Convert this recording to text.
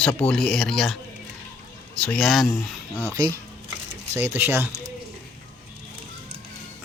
Sa pulley area. So yan. Okay. So ito siya.